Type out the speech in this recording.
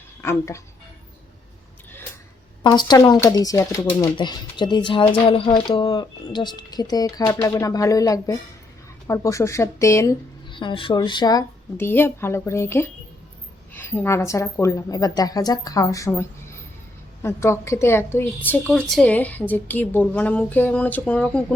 আমটা। 5টা লঙ্কা দিয়েছি এতটুকুর মধ্যে। যদি ঝাল ঝাল হয় তো জাস্ট খেতে খারাপ লাগবে না, ভালোই লাগবে। অল্প সরষের তেল, সরষা দিয়ে ভালো করে একে নাড়াচাড়া করলাম। এবার দেখা যাক খাওয়ার সময়। টক খেতে এত ইচ্ছে করছে যে কি বলবো, মানে মুখে মনে হচ্ছে কোনো রকম।